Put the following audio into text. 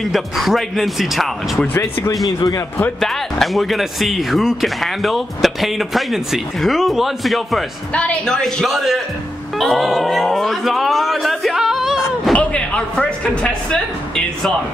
The pregnancy challenge, which basically means we're going to put that and we're going to see who can handle the pain of pregnancy. Who wants to go first? Not it. Not it. Not it. Oh, Zong, let's go! Okay, our first contestant is Zong.